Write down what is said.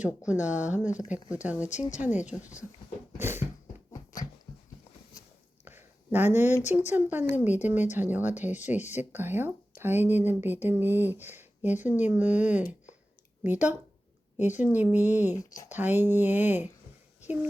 좋구나 하면서 백부장을 칭찬해 줬어. 나는 칭찬받는 믿음의 자녀가 될 수 있을까요? 다인이는 믿음이 예수님을 믿어? 예수님이 다인이의 힘.